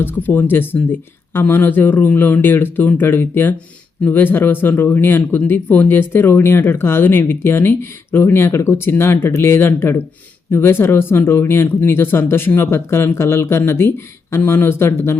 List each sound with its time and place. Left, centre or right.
0.0 s speech: left